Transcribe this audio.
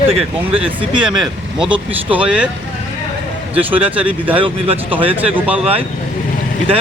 থেকে কংগ্রেস সিপিএমের মদতপিষ্ট হয়ে যে স্বৈরাচারী বিধায়ক নির্বাচিত হয়েছে গোপাল রায়, বিধায়ক।